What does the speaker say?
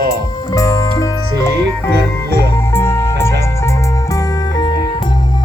อก สีเงินเหลืองนะครับ